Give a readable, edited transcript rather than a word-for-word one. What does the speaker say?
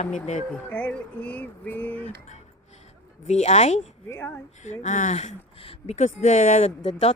Rami Levy. Lev. VI? V-I. Ah, because the